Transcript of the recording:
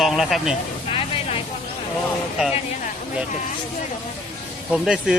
องแล้วครับนี่ ขายไปหลายคนแล้ว โอ้ครับ แค่นี้แหละ เดี๋ยวผมได้ซื้อ